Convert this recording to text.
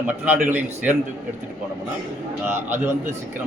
மற்ற நாடுகளையும் சேர்ந்து எடுத்துகிட்டு போனோம்னா அது வந்து சீக்கிரம்.